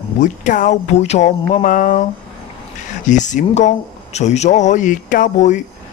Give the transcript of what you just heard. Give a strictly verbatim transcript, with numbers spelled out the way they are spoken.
唔會交配錯誤啊嘛。而閃光除咗可以交配。